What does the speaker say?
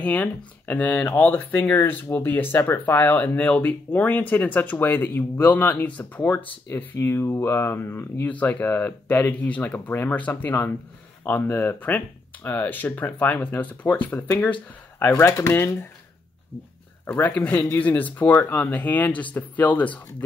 Hand, and then all the fingers will be a separate file, and they'll be oriented in such a way that you will not need supports if you use like a bed adhesion, like a brim or something on the print. It should print fine with no supports for the fingers. I recommend using a support on the hand just to fill this.